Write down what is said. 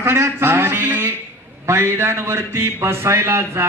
आणि मैदानवरती बसायला.